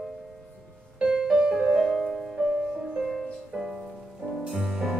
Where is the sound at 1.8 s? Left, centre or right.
Centre.